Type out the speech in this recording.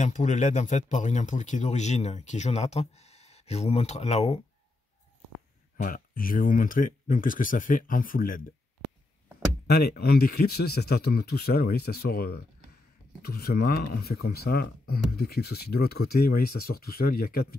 Ampoule LED en fait par une ampoule qui est d'origine, qui est jaunâtre. Je vous montre là-haut. Voilà, je vais vous montrer donc ce que ça fait en full LED. Allez, on déclipse, ça tombe tout seul, vous voyez, ça sort tout doucement. On fait comme ça, on déclipse aussi de l'autre côté, vous voyez, ça sort tout seul. Il y a quatre